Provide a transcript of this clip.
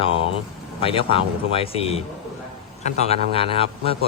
2ไฟเลี้ยวขวาของผมคือไฟ4ขั้นตอนการทำงานนะครับ เมื่อกด